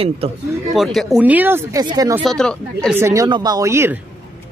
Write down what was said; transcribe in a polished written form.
Porque unidos es que nosotros, el Señor nos va a oír.